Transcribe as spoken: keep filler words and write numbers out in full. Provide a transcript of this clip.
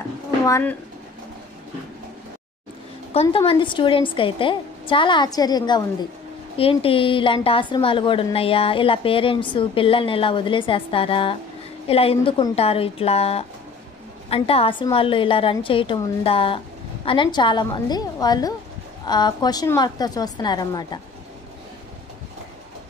One. కొంతమంది స్టూడెంట్స్కి అయితే చాలా ఆశ్చర్యంగా ఉంది, ఏంటి ఇలాంటి ఆశ్రమాలు కూడా ఉన్నాయా, ఇలా పేరెంట్స్ పిల్లల్ని ఇలా వదిలేసేస్తారా, ఇలా ఎందుకుంటారు ఇట్లా అంటే ఆశ్రమాల్లో ఇలా రన్ చేయటం ఉందా అని చాలామంది వాళ్ళు క్వశ్చన్ మార్క్తో చూస్తున్నారన్నమాట.